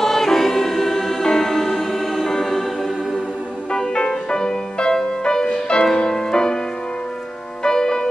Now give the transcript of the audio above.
You.